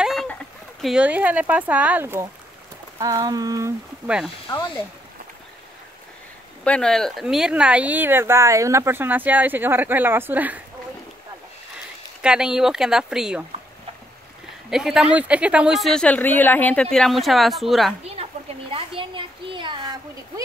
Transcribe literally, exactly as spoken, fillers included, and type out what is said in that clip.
Que yo dije le pasa algo. Um, bueno. ¿A dónde? Bueno, el Mirna ahí, ¿verdad? Es una persona aseada, dice que va a recoger la basura. Karen y vos que anda frío. Es que está muy, es que está muy sucio el río y la gente tira mucha basura. Porque mira, viene aquí a Juiricuí.